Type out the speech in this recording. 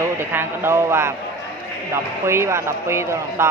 ទៅខាងកដោបាទ12បាទ12ទៅនឹង10។